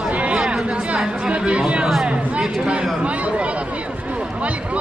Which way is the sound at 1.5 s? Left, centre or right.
Right.